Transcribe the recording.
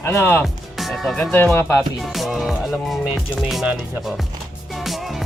Ano? Ito, ganito yung mga papi. So, alam mo medyo may knowledge ako.